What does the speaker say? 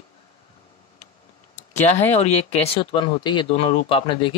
क्या है और ये कैसे उत्पन्न होती है, ये दोनों रूप आपने देखे।